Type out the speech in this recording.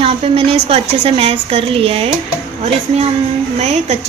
यहाँ पे मैंने इसको अच्छे से मैश कर लिया है और इसमें मैं कच्चा।